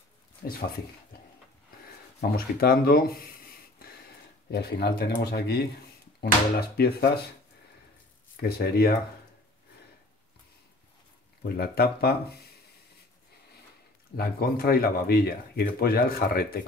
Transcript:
Es fácil. Vamos quitando y al final tenemos aquí una de las piezas que sería pues la tapa, la contra y la babilla, y después ya el jarrete.